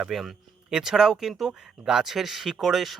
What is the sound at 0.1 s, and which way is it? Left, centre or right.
Speech, centre.